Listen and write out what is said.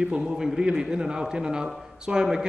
People moving really in and out, in and out. So I am again.